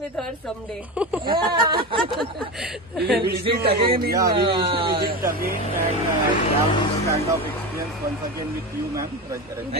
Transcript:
With her someday. We will visit again in Yeah, we wish to visit again and have this kind of experience once again with you, ma'am.